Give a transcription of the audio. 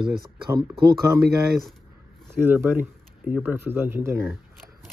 This cool combi, guys. See you there, buddy. Eat your breakfast, lunch, and dinner.